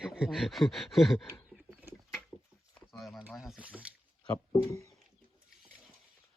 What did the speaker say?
ซอยประมาณ150 ครับ